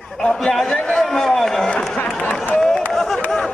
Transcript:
आप यहाँ आ जाएंगे या मैं वहाँ आ जाऊँ?